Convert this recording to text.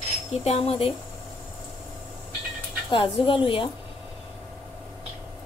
की त्यामध्ये काजू घालूया.